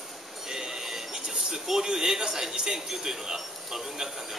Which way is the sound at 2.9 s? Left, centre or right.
Centre.